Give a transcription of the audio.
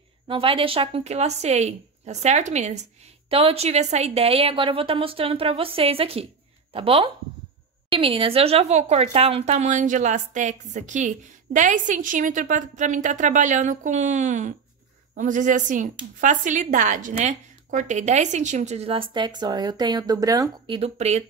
Não vai deixar com que laceie, tá certo, meninas? Então, eu tive essa ideia e agora eu vou tá mostrando pra vocês aqui, tá bom? E, meninas, eu já vou cortar um tamanho de lastex aqui, 10 centímetros pra mim tá trabalhando com, vamos dizer assim, facilidade, né? Cortei 10 centímetros de lastex, ó, eu tenho do branco e do preto.